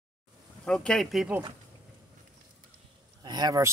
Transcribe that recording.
Okay, people, I have our